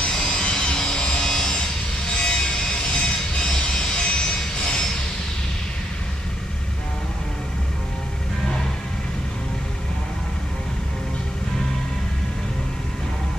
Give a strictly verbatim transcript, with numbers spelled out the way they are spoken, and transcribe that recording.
(no speech)